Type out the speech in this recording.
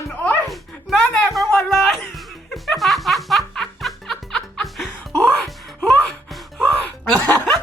โอ๊ยหน้าแดงไปหมดเลย โอ๊ยโอ๊ยโอ๊ย